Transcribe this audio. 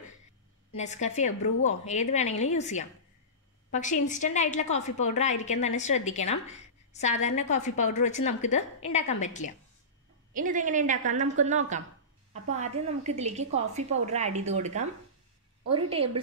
നെസ്കഫെയോ ബ്രൂവോ ഏത് വേണമെങ്കിലും യൂസ് ചെയ്യാം. പക്ഷേ ഇൻസ്റ്റന്റ് ആയിട്ടുള്ള കോഫി പൗഡർ ആയിരിക്കാൻ തന്നെ ശ്രദ്ധിക്കണം. സാധാരണ കോഫി പൗഡർ വെച്ച് നമുക്കിത് ഉണ്ടാക്കാൻ പറ്റില്ല. ഇനി ഇതെങ്ങനെ ഉണ്ടാക്കാം നമുക്കൊന്ന് നോക്കാം. അപ്പോൾ ആദ്യം നമുക്കിതിലേക്ക് coffee powder add ചെയ്ത് കൊടുക്കാം. ഒരു ടേബിൾ